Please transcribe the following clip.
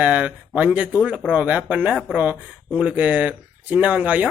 மஞ்சத்தூள், அப்புறம் வேப்பெண்ணெய், அப்புறம் உங்களுக்கு சின்ன வெங்காயம்.